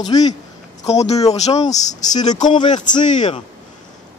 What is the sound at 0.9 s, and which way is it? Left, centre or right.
A man's voice, left.